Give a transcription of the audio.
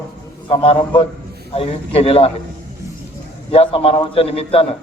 समारंभ आयोजित केलेला आहे. या समारंभाच्या निमित्तानं.